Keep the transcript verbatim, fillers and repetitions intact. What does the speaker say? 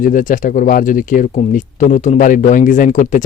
দেওয়ার চেষ্টা করবো। আর যদি কেউ এরকম নিত্য নতুন বাড়ির ড্রয়িং ডিজাইন করতে চান।